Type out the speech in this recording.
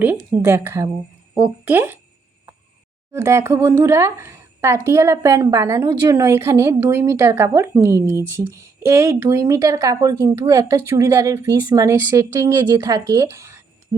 দেখাবো। ওকে, তো দেখো বন্ধুরা, পাটিয়ালা প্যান্ট বানানোর জন্য এখানে 2 মিটার কাপড় নিয়ে নিয়েছি। এই 2 মিটার কাপড় কিন্তু একটা চুড়িদারের পিস, মানে সেটিংয়ে যে থাকে।